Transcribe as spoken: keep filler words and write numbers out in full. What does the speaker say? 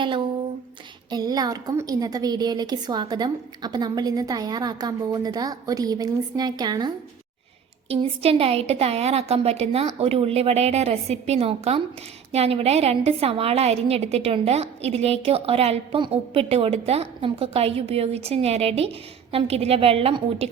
Hello, എല്ലാവർക്കും ഇന്നത്തെ വീഡിയോയിലേക്ക് സ്വാഗതം. അപ്പോൾ നമ്മൾ ഇന്ന് തയ്യാറാക്കാൻ പോകുന്നത് ഒരു ഈവനിങ് സ്നാക്കാണ്. ഇൻസ്റ്റൻ്റ് ആയിട്ട് തയ്യാറാക്കാൻ പറ്റുന്ന ഒരു ഉള്ളിവടയുടെ റെസിപ്പി നോക്കാം. ഞാനിവിടെ രണ്ട് സവാള അരിഞ്ഞെടുത്തിട്ടുണ്ട്. ഇതിലേക്ക് ഒരല്പം ഉപ്പിട്ട് കൊടുത്ത് നമുക്ക് കൈ ഉപയോഗിച്ച് ഞെരടി നമുക്കിതിലെ വെള്ളം ഊറ്റി.